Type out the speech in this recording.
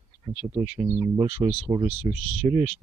Значит, очень большой схожестью с черешней.